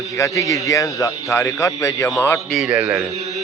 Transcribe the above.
Hakikati gizleyen tarikat ve cemaat liderleri.